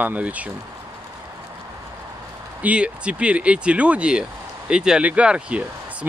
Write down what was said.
Ивановичем. И теперь эти люди, эти олигархи,